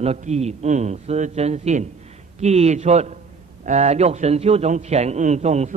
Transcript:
那记五识真心，记出六神修中前五种。